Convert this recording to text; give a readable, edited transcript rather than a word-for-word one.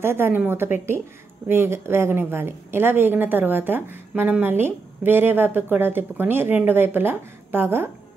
దాన్ని మూత పెట్టి వేగనివ్వాలి. ఇలా వేగిన తర్వాత మనం మళ్ళీ వేరే వైపుకి కూడా తిప్పుకొని రెండు వైపులా బాగా.